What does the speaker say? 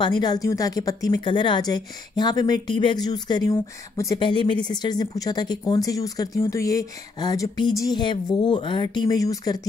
पानी डालती हूँ ताकि पत्ती में कलर आ जाए। यहाँ पे मैं tea bags use कर रही हूँ। मुझसे पहले मेरी सिस्टर्स ने पूछा था कि कौन से यूज़ करती हूँ, तो ये जो पीजी है वो टी में यूज़ करती।